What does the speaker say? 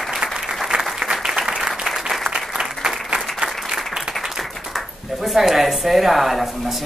Después agradecer a la Fundación.